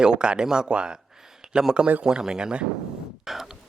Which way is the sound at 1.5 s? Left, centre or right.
Centre.